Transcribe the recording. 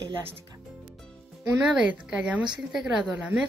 elástica. Una vez que hayamos integrado la